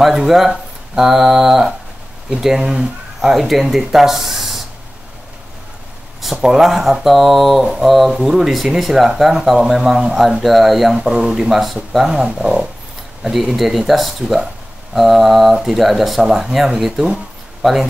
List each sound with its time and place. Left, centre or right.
0.0 s speech: centre
6.2 s speech: centre
10.4 s speech: centre
11.0 s speech: centre
11.5 s speech: centre
12.3 s speech: centre
13.2 s speech: centre